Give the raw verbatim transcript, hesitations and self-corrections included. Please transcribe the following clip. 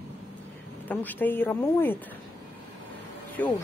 Потому что Ира моет. Все.